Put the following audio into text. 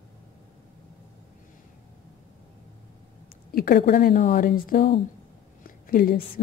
ఇక్కడ కూడా నేను ఆరెంజ్తో ఫిల్ చేస్తున్నాను.